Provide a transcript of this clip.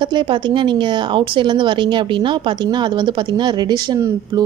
பக்கத்துலேயே பார்த்தீங்கன்னா நீங்கள் அவுட் சைட்லேருந்து வரீங்க அப்படின்னா பார்த்தீங்கன்னா அது வந்து பார்த்தீங்கன்னா ரெடிஷன் ப்ளூ.